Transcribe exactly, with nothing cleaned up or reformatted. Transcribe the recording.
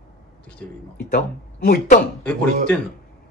できてる今。行った？もう行ったの？え、これ行ってんの？